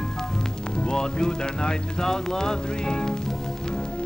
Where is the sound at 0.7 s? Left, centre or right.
Left.